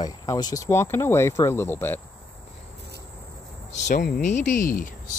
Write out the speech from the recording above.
I was just walking away for a little bit. So needy.